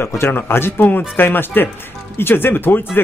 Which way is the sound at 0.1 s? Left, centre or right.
Left.